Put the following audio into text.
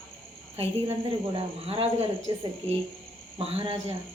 ఖైదీలందరూ కూడా మహారాజు గారు వచ్చేసరికి, మహారాజా.